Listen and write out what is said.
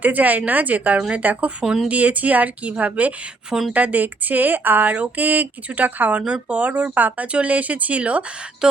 চায় না, যে কারণে দেখো ফোন দিয়েছি আর কিভাবে ফোনটা দেখছে। আর ওকে কিছুটা খাওয়ানোর পর ওর পাপা চলে এসেছিল। তো।